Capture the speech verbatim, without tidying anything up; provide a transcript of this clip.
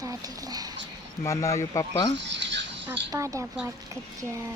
Tadi lah. Mana you papa? Papa dah buat kerja.